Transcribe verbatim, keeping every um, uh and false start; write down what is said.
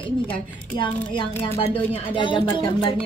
Ini kan yang yang yang bandonya ada gambar-gambarnya.